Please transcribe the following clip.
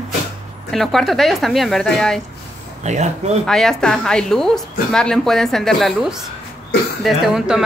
En los cuartos de ellos también, ¿verdad? Ya hay. Allá. Allá está, hay luz. Marlene puede encender la luz desde un toma.